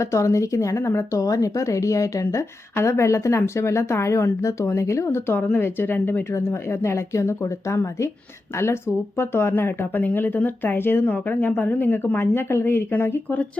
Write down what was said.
തുറന്നിരിക്കുന്നതാണ്. നമ്മുടെ തോരൻ ഇപ്പോൾ റെഡി ആയിട്ടുണ്ട്. അത് വെള്ളത്തിന്റെ അംശമെല്ലാം താഴെ ഉണ്ടെന്ന് തോന്നെങ്കിൽ ഒന്ന് തുറന്ന് വെച്ച് 2 മിനിറ്റ് ഒന്ന് ഇളക്കി ഒന്ന് കൊടുത്താൽ മതി. നല്ല സൂപ്പർ തോരനാണ് കേട്ടോ. അപ്പോൾ നിങ്ങളിതൊന്ന് ട്രൈ ചെയ്ത് നോക്കണം. ഞാൻ പറഞ്ഞു നിങ്ങൾക്ക് മഞ്ഞ കളറിൽ ഇരിക്കണമെങ്കിൽ കുറച്ച്